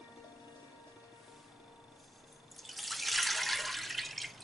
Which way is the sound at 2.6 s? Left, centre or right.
Centre.